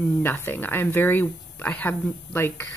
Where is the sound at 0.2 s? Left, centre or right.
Left.